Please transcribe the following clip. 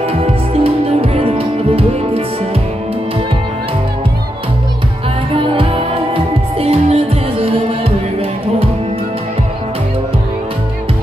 In the rhythm of a wicked song. I got lost in the desert on my way back home.